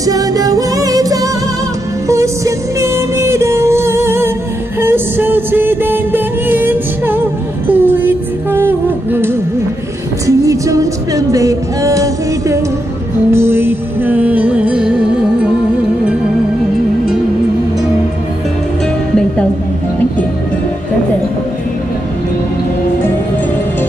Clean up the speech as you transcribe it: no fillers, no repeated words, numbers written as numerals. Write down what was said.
上的味道，我想念你的吻和手指淡淡烟草味道，记忆中曾被爱的味道。味道，Thank you，多谢。